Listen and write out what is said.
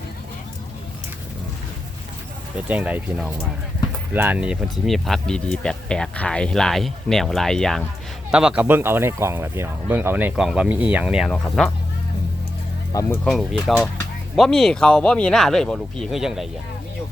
เป็นจังไดพี่น้องว่าร้านนี้เพิ่นสิมีผักดีๆแปลกๆขายหลายแนวหลายอย่าง แต่ว่าก็เบิ่งเอาในกล่องล่ะพี่น้องเบิ่งเอาในกล่องว่ามีอีหยังแน่เนาะครับเนาะ ปลาหมึกของลูกพี่เก่าบ่มีเขาบ่มีหน้าเลยบ่ลูกพี่คือจังไดอะ มีอยู่